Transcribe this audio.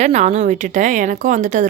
நானும் விட்டுட்டேன். எனக்கும் வந்துட்டு அது.